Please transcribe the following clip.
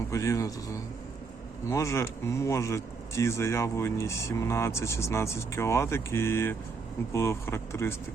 Подібне. Тут може, ті заявлені 17-16 кВт, які були в характеристиках.